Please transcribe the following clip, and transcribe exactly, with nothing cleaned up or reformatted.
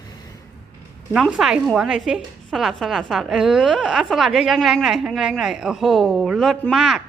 น้องใส่หัวหน่อยสิ สลัดสลัดสลัด เออเอาสลัดเยอะๆแรงๆหน่อยแรงๆหน่อย โอ้โห เลิศมาก